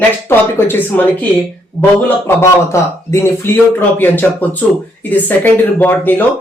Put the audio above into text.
Next topic వచ్చేసి మనకి బహుళ ప్రభావత, దీన్ని ప్లియోట్రాపీ అని చెప్పొచ్చు. ఇది సెకండ్ ఇయర్ బాటనీలో.